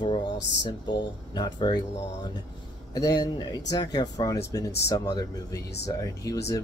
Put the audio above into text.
Overall, simple, not very long. And then Zac Efron has been in some other movies. He was in